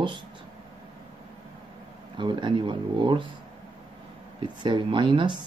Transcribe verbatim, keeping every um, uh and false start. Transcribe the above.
Cost أو ال annual worth بتساوي minus.